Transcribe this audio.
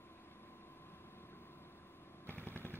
(no speech)